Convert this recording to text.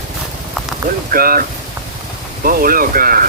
มันก็เว้าแล้วก็